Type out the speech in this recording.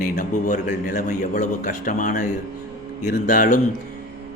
நம்புபவர்கள் நிலைமை எவ்வளவு கஷ்டமான இருந்தாலும்.